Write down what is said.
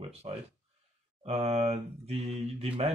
website. The